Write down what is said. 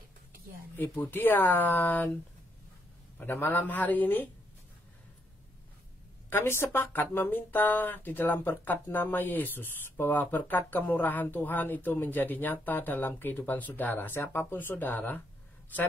Ibu Dian. Pada malam hari ini kami sepakat meminta di dalam berkat nama Yesus bahwa berkat kemurahan Tuhan itu menjadi nyata dalam kehidupan saudara. Siapapun saudara, saya